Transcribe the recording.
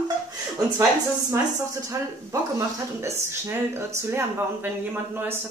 Und zweitens, dass es meistens auch total Bock gemacht hat und es schnell zu lernen war. Und wenn jemand Neues